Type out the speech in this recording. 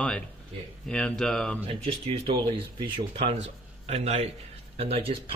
Yeah. And just used all these visual puns, and they just.